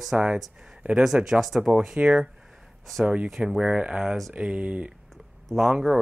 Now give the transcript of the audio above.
Sides. It is adjustable here, so you can wear it as a longer.